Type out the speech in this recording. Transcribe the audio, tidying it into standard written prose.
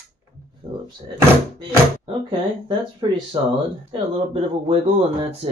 Phillips head. Okay, that's pretty solid. Got a little bit of a wiggle and that's it.